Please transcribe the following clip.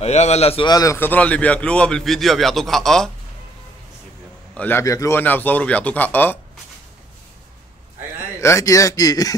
أيام هلا سؤال، الخضرة اللي بياكلوها بالفيديو بيعطوك حقها؟ اللي عم بياكلوها هن عم بيصوروا بيعطوك حقها؟ احكي احكي.